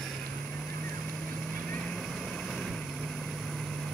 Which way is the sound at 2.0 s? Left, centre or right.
Centre.